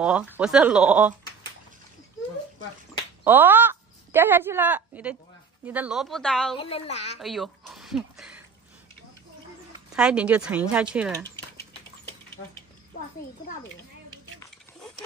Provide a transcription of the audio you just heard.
我是螺。哦，掉下去了，你的萝卜刀。还能拿？哎呦，差一点就沉下去了。哇塞，一个大萝。